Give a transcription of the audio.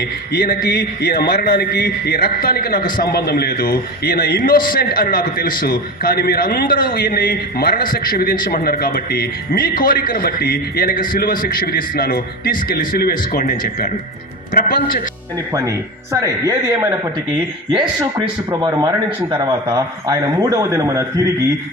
ఈయనకి, ఈయన మరణానికి, ఈ రక్తానికి నాకు సంబంధం లేదు, ఈయన ఇన్నోసెంట్ అని నాకు తెలుసు, కానీ మీరందరూ ఈయన్ని మరణ శిక్ష విధించమంటున్నారు కాబట్టి మీ కోరికను బట్టి ఈయనకి సిలువ శిక్ష విధిస్తున్నాను, తీసుకెళ్లి సిలువ వేసుకోండి అని చెప్పాడు. ప్రపంచ పని. సరే, ఏది ఏమైనప్పటికీ యేసు క్రీస్తు ప్రభువారు మరణించిన తర్వాత ఆయన మూడవ దినమున తిరిగి